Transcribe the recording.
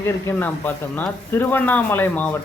எங்கே இருக்குன்னு நாம் பார்த்தோம்னா திருவண்ணாமலை மாவட்டம்.